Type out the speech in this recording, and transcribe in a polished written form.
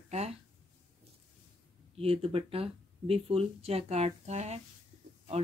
ये दुपट्टा भी full Jaccard का है और।